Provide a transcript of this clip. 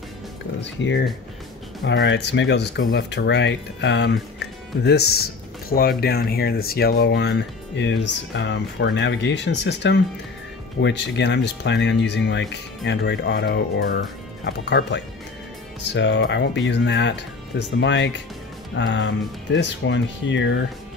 Goes here. All right, so maybe I'll just go left to right. This plug down here, this yellow one, is for a navigation system, which again, I'm just planning on using like Android Auto or Apple CarPlay. So I won't be using that. This is the mic. This one here